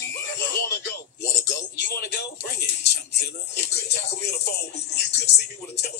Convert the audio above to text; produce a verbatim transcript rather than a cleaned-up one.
Wanna go? Wanna go? You wanna go? Bring it, Chumpzilla. You couldn't tackle me in a phone booth. You couldn't see me with a telephone.